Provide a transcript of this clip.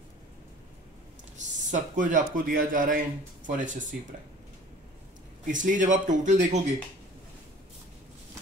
सब कुछ आपको दिया जा रहा है for SSC prime. इसलिए जब आप टोटल देखोगे।